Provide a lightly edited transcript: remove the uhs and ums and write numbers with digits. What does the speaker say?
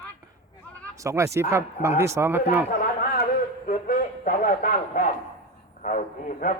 210ครับบังที่สองครับพี่น้อง ประมาณ5 วิ 10 วิ200ตั้งพร้อม เข้าที่ครับ